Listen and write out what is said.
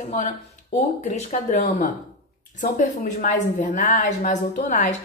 Semana o Kriska Drama. São perfumes mais invernais, mais outonais.